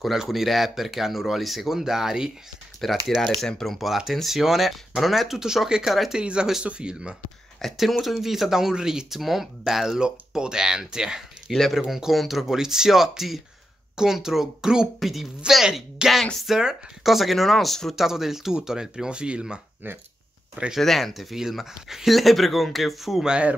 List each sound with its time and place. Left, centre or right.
0.0 s speech: centre
2.8 s speech: centre
3.7 s speech: centre
7.6 s speech: centre
8.0 s speech: centre
17.9 s speech: centre
20.8 s speech: centre